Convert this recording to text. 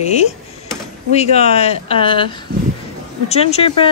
We got a gingerbread.